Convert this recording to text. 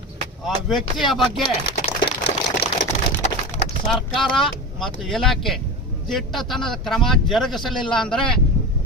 ಆ ವ್ಯಕ್ತಿಯ ಬಗ್ಗೆ ಸರ್ಕಾರ ಮತ್ತು ಇಲಾಖೆ ದಿಟ್ಟತನದ ಕ್ರಮ ಜರುಗಿಸಲಿಲ್ಲ ಅಂದರೆ.